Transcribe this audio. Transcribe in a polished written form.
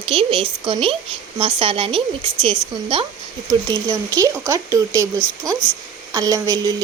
వేసుకొని మసాలాని మిక్స్ చేసుకుందాం. ఇప్పుడు దీనిలోనికి ఒక 2 టేబుల్ స్పూన్స్ అల్లం వెల్లుల్లి.